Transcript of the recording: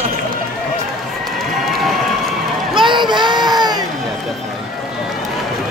Let him hang! Yeah, definitely.